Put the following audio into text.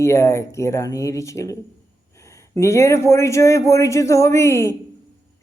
এক কেরানির ছেলে, নিজের পরিচয়ে পরিচিত হবি।